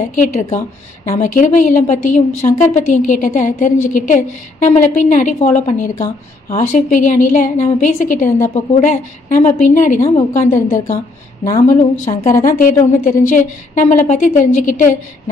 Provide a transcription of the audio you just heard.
கேட்டிருக்கான். நம்ம கிருபை இல்லம் பற்றியும் சங்கர் பற்றியும் கேட்டதை தெரிஞ்சுக்கிட்டு நம்மளை பின்னாடி ஃபாலோ பண்ணியிருக்கான். ஆஷிப் பிரியாணியில் நம்ம பேசிக்கிட்டு இருந்தப்போ கூட நம்ம பின்னாடி தான் உட்கார்ந்து இருந்திருக்கான். நாமளும் சங்கரை தான் தேடுறோம்னு தெரிஞ்சு நம்மளை பற்றி தெரிஞ்சுக்கிட்டு.